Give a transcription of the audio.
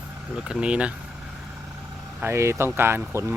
รถคันนี้นะ ใครต้องการขน